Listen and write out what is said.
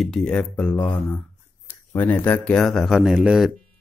PDF ပလီနီၤ. ဝဲန့ၣ်တၢ်ကဲထီၣ်သးခီန့ၣ်လၢ